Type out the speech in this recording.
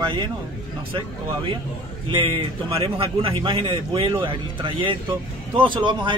Lleno, no sé todavía. Le tomaremos algunas imágenes del vuelo, del trayecto, todo se lo vamos a ir.